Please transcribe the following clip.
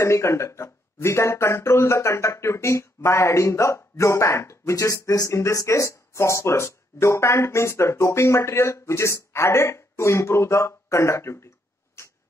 Semiconductor. We can control the conductivity by adding the dopant, which is this in this case phosphorus. Dopant means the doping material which is added to improve the conductivity.